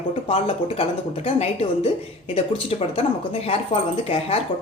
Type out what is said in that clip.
போட்டு பாலில் போட்டு கலந்து கொடுத்துருக்கேன். நைட்டு வந்து இதை குடிச்சிட்டு படுத்தா நமக்கு வந்து ஹேர் ஃபால் வந்து ஹேர்.